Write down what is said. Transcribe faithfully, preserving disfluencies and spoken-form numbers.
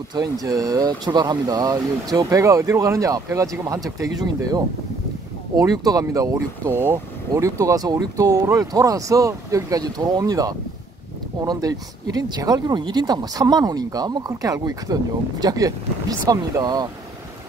부터 이제 출발합니다. 저 배가 어디로 가느냐? 배가 지금 한척 대기 중인데요. 오륙도 갑니다. 오륙도. 오륙도 가서 오륙도를 돌아서 여기까지 돌아옵니다. 오는데 일 인, 제가 알기로는 일 인당 뭐 삼만 원인가? 뭐 그렇게 알고 있거든요. 무지하게 비쌉니다.